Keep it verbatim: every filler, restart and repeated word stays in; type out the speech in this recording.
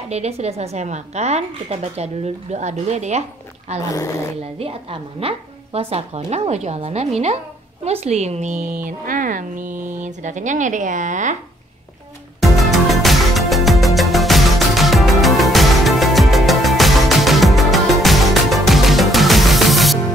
Dede sudah selesai makan, kita baca dulu doa dulu ya, Dede ya. Alhamdulillahilladzi at'amana wa saqana wa ja'alana minal muslimin. Amin. Sudah kenyang ya, Dek ya?